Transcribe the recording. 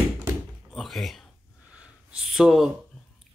Okay, so.